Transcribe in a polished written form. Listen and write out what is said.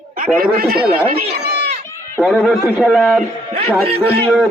পরবর্তী খেলা 7 দলীয়।